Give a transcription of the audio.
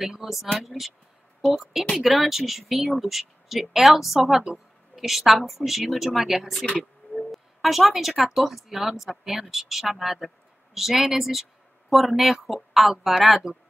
Em Los Angeles por imigrantes vindos de El Salvador, que estavam fugindo de uma guerra civil. A jovem de 14 anos apenas, chamada Gênesis Cornejo Alvarado,